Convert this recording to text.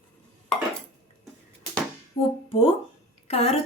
ಉಪ್ಪು, ಖಾರ.